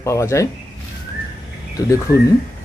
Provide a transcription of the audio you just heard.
পাওয়া যায়। তো দেখুন।